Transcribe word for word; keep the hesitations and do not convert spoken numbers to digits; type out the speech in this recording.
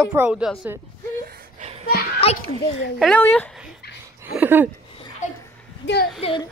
Pro does it. I can video you. Hello, yeah.